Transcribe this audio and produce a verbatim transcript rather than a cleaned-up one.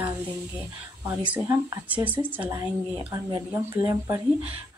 डाल देंगे और इसे हम अच्छे से चलाएंगे और मीडियम फ्लेम पर ही।